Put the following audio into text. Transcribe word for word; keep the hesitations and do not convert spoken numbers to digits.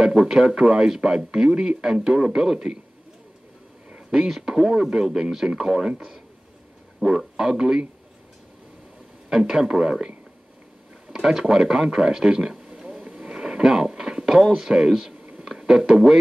That were characterized by beauty and durability. These poor buildings in Corinth were ugly and temporary. That's quite a contrast, isn't it? Now, Paul says that the way